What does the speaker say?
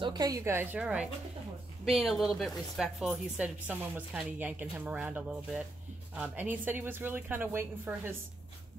Okay, you guys, you're all right. Being a little bit respectful, he said someone was kind of yanking him around a little bit. And he said he was really kind of waiting for his.